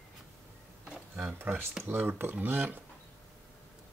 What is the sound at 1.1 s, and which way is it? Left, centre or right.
Speech, right.